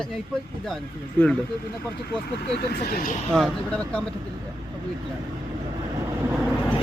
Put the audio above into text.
ഇപ്പോൾ ഇതാണ് ഫീൽഡ്. നമുക്ക് പിന്നെ കുറച്ച് കോസ്മെറ്റിക് ഐറ്റംസ് ഒക്കെ ഉണ്ട്. അത് ഇവിടെ വെക്കാൻ പറ്റത്തില്ല, വീട്ടിലാണ്.